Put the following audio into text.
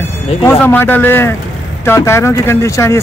कौन सा मॉडल है, टायरों की कंडीशन, ये।